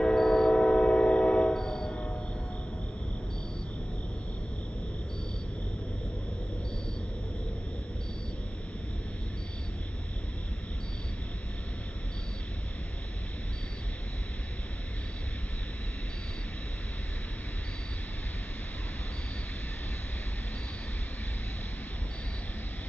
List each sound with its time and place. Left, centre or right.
0.0 s train: centre
1.6 s music: centre